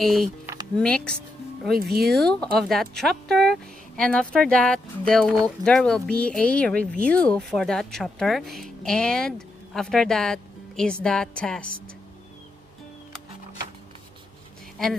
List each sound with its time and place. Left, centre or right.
0.0 s speech: centre
1.8 s speech: right
2.0 s speech: centre
14.8 s speech: centre